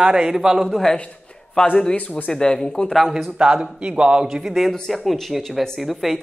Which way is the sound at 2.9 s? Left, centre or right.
Centre.